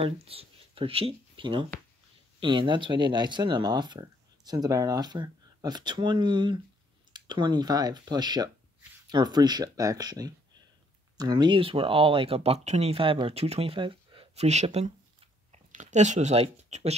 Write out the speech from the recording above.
For cheap, you know. And that's what I did. I sent them an offer. Sent the buyer an offer of 20, 25 plus ship, or free ship actually. And these were all like $1.25 or $2.25 free shipping. This was like,